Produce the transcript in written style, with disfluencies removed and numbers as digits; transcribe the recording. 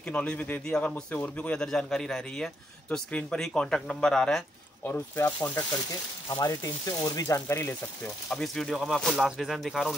की नॉलेज भी दे दी। अगर मुझसे और भी कोई अदर जानकारी रह रही है तो स्क्रीन पर ही कॉन्टैक्ट नंबर आ रहा है और उस पर आप कॉन्टैक्ट करके हमारी टीम से और भी जानकारी ले सकते हो। अब इस वीडियो का मैं आपको लास्ट डिज़ाइन दिखा रहा हूँ।